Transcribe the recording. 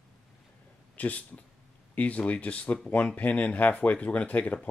Just easily just slip one pin in halfway because we're going to take it apart.